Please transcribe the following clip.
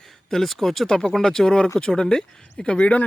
తెలుసుకోవచ్చు. తప్పకుండా చివరి వరకు చూడండి. ఇక వీడియోను.